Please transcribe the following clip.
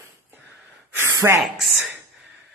Facts.